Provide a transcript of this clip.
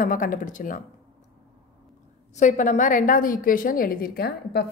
நம்ம கண்டுபிடிச்சிடலாம். ஸோ இப்போ நம்ம ரெண்டாவது ஈக்குவேஷன் எழுதியிருக்கேன். இப்போ.